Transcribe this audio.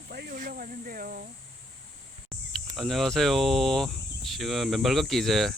빨리 올라가는데요. 안녕하세요. 지금 맨발 걷기 이제.